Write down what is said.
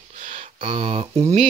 Умеет.